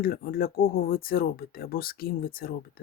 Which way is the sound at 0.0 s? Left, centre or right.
Left.